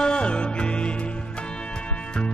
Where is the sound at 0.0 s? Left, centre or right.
Left.